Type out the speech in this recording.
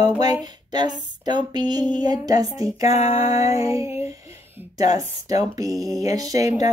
Away. Dust, don't be a dusty guy. Dust, don't be ashamed.